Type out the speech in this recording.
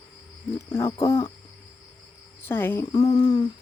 เราก็ ใส่มุม